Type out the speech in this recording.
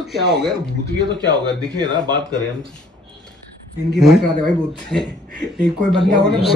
क्या हो गया, भूत भी है तो क्या हो गया, दिखे ना, बात करें हम। इनकी बात करा दे भाई भूत से। एक कोई बंदा हो ना।